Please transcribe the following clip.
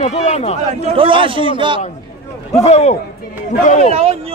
Tolwashinga. Tuvewo. Tuvewo.